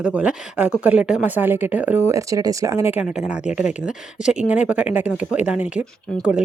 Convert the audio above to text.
അതുപോലെ കുക്കറിലിട്ട് മസാലയൊക്കെ ഇട്ട് ഒരു ഇറച്ചിയുടെ ടേസ്റ്റിൽ അങ്ങനെയൊക്കെയാണ് കേട്ടോ ഞാൻ ആദ്യമായിട്ട് കഴിക്കുന്നത്. പക്ഷേ ഇങ്ങനെ ഇപ്പോൾ ഉണ്ടാക്കി നോക്കിയപ്പോൾ ഇതാണ് എനിക്ക് കൂടുതൽ.